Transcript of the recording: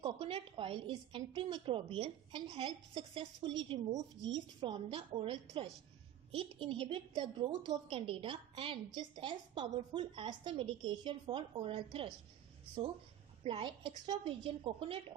Coconut oil is antimicrobial and helps successfully remove yeast from the oral thrush. It inhibits the growth of candida and just as powerful as the medication for oral thrush. So apply extra virgin coconut